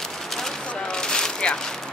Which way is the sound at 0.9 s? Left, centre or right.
Centre.